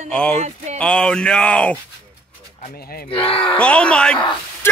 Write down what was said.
Oh, oh no! I mean, hey, man. Oh my!